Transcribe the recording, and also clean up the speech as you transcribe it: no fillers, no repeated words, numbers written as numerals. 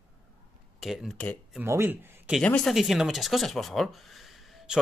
Que móvil, que ya me estás diciendo muchas cosas, por favor.